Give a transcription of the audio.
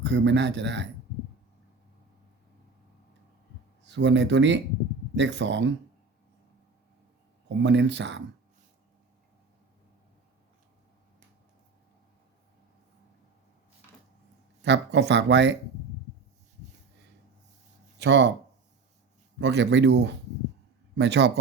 คือไม่น่าจะได้ ส่วนในตัวนี้เลข2ผมมาเน้น3ครับก็ฝากไว้ ชอบ ก็เก็บไว้ดู ไม่ชอบก็